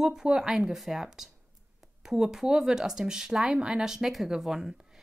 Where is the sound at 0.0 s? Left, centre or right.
Centre.